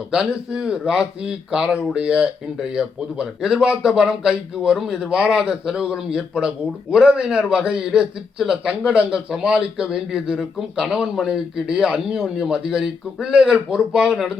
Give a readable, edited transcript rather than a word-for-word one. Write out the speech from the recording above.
தனுசு ராசிக்காரருடைய இன்றைய பொது பலன். எதிர்பார்த்த பணம் கைக்கு வரும். எதிர்பாராத செலவுகளும் ஏற்படக்கூடும். உறவினர் வகையிலே சிற்சில சங்கடங்கள் சமாளிக்க வேண்டியது இருக்கும். கணவன் மனைவிக்கு இடையே அந்யோன்யம் அதிகரிக்கும். பிள்ளைகள் பொறுப்பாக நடந்து